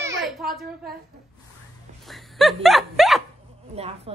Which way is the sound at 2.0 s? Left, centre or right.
Centre.